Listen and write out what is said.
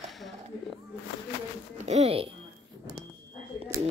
Hey.